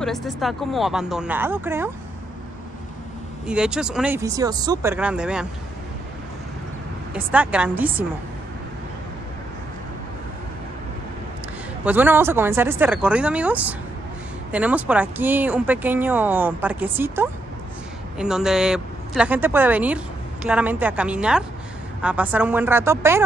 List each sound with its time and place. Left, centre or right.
0.0 s speech: centre
3.4 s speech: centre
7.2 s speech: centre
11.8 s speech: centre